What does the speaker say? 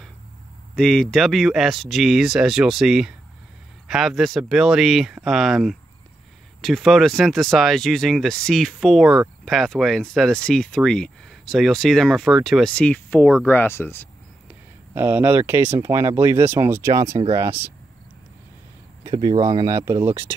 The WSGs, as you'll see, have this ability to photosynthesize using the C4 pathway instead of C3. So you'll see them referred to as C4 grasses. Another case in point, I believe this one was Johnson grass. Could be wrong on that, but it looks too